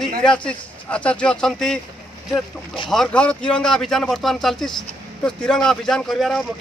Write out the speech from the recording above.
ଇରାଶିଷ ଆଚାର୍ଯ୍ୟ ଅଛନ୍ତି ଯେ ହର ଘର ତିରଙ୍ଗା ଅଭିଯାନ ବର୍ତ୍ତମାନ ଚାଲିଛି। ତ ତିରଙ୍ଗା ଅଭିଯାନ କରିବାର।